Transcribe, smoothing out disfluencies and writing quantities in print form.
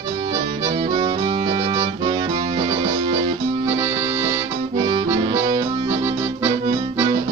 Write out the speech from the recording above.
(no speech)